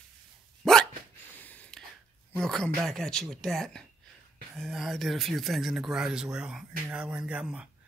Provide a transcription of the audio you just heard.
But we'll come back at you with that. I did a few things in the garage as well. You know, I went and got my